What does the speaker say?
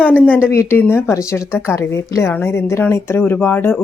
ഞാനിന്ന് എന്റെ വീട്ടിൽ നിന്ന് പറിച്ചെടുത്ത കറിവേപ്പിലയാണ്. ഇതെന്തിനാണ് ഇത്ര ഒരുപാട്